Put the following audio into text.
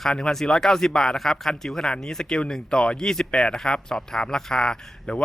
คา 1,490 บาทนะครับ คันจิ๋วขนาดนี้สเกล1ต่อ 28 นะครับ สอบถามราคาหรือว่า